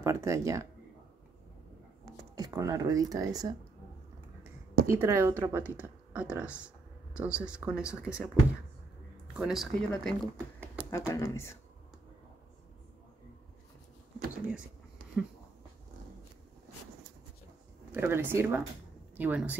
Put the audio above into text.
Parte de allá es con la ruedita esa y trae otra patita atrás. Entonces con eso es que se apoya. Con eso es que yo la tengo acá en la mesa. Sería así. Espero que les sirva. Y bueno, si